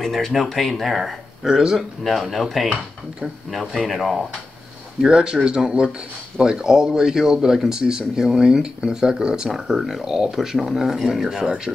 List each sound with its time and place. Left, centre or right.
0.3 s speech: centre
2.3 s speech: centre
5.0 s speech: centre
9.5 s speech: centre